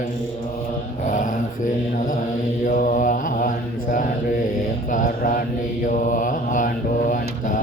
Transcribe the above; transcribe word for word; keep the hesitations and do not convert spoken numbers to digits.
ทักขิเนยโยอัญชริกรณิโยอนุตต